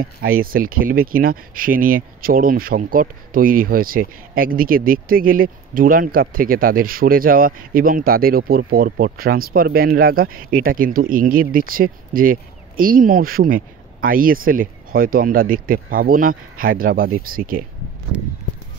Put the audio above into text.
ISL খেলবে কিনা সে নিয়ে চরম সংকট তৈরি হয়েছে। একদিকে দেখতে গেলে ডুরান্ড কাপ থেকে তাদের সরে যাওয়া এবং তাদের ওপর পরপর ট্রান্সফার ব্যান রাখা, এটা কিন্তু ইঙ্গিত দিচ্ছে যে এই মরশুমে আইএসএলে হয়তো আমরা দেখতে পাবো না হায়দ্রাবাদ এফসিকে।